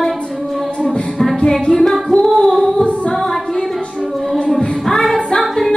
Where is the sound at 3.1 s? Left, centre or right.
Centre.